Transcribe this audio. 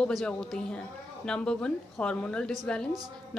वजह होती हैं। Number 1 hormonal disbalance,